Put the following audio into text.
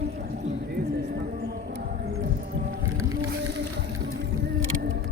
இதே சைஸ் தான்.